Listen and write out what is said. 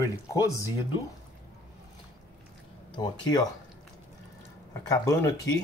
Ele cozido. Então aqui, ó, acabando aqui.